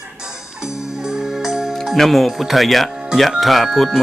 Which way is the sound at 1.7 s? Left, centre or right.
Centre.